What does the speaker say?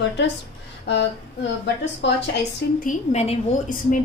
Butter scotch ice cream थी, मैंने वो इसमें।